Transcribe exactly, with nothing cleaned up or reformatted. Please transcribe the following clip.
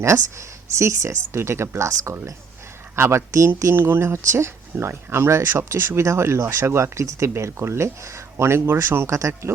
Minus six x, দুইটাকে plus করলে। আবার তিন তিন গুণে হচ্ছে নয়। আমরা সবচেয়ে সুবিধা হয় লসাগু আকৃতিতে বের করলে, অনেক বড় সংখ্যা থাকলেও।